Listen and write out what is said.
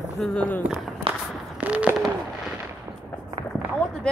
I want the